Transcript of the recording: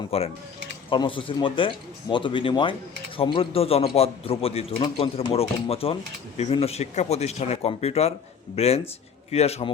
করেন। কর্মসূচির মধ্যে মতবিনিময়, সমৃদ্ধ জনপদ ধ্রুপদী ধুনট গ্রন্থের মোড়ক উন্মোচন, বিভিন্ন শিক্ষা প্রতিষ্ঠানে কম্পিউটার, বেঞ্চ, ক্রীড়া।